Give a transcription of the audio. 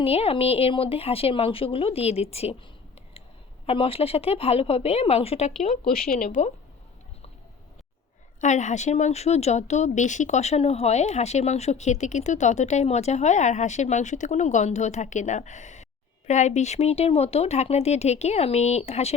নিয়ে আমি এর মধ্যে হাঁসের মাংসগুলো দিয়ে দিচ্ছি। আর মশলার সাথে ভালোভাবে মাংসটাকেও কষিয়ে নেব। আর হাঁসের মাংস যত বেশি কষানো হয়, হাঁসের মাংস খেতে কিন্তু ততটাই মজা হয়। আর হাঁসের মাংসতে কোনো গন্ধও থাকে না। প্রায় 20 মিনিটের মতো ঢাকনা দিয়ে ঢেকে আমি হাঁসের